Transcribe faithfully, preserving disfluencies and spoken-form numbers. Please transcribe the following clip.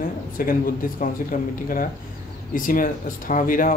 Second Buddhist council का meeting कराया। इसी में स्थाविरा।